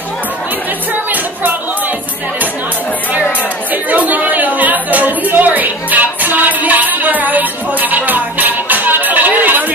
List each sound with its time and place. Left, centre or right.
3.7 s chatter: right